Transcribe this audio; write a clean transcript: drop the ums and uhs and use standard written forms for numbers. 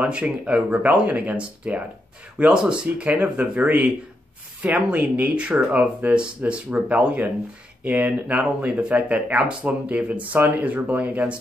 Launching a rebellion against Dad. We also see kind of the very family nature of this rebellion in not only the fact that Absalom, David's son, is rebelling against